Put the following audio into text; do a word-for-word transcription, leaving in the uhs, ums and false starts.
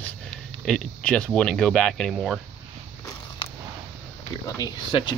It just wouldn't go back anymore. Here, let me set you